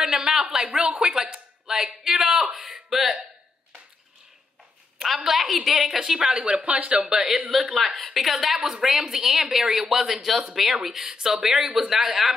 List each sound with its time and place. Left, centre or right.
0.0 s speech: centre
0.7 s speech: right; by 3.3 s centre
5.0 s a woman's voice: centre; by 7.0 s right
7.0 s a woman's voice: centre